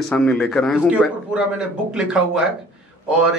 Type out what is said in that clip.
सामने लेकर आया हूँ। इसके ऊपर पूरा मैंने बुक लिखा हुआ है और।